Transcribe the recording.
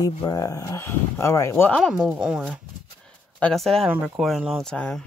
Libra. All right. Well, I'm going to move on. Like I said, I haven't recorded in a long time.